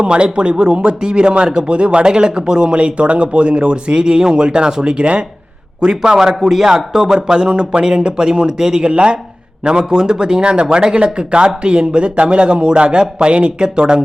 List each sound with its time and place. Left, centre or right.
0.0 s speech: right
5.9 s a man's voice: centre
6.9 s a man's voice: centre